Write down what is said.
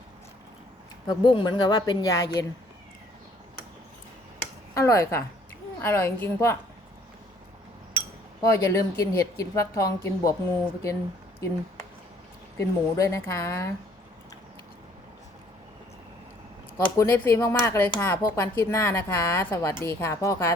ผักบุ้งเหมือนกับว่าเป็นยาเย็น อร่อยค่ะ อร่อยจริงๆพ่อ พ่ออย่าลืมกินเห็ดกินฟักทองกินบวบงูไปกินหมูด้วยนะคะ ขอบคุณ FC มาก ๆ เลยค่ะ พบกันคลิปหน้านะคะ สวัสดีค่ะพ่อคะ